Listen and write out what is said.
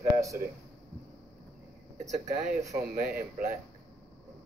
Capacity. It's a guy from Men in Black.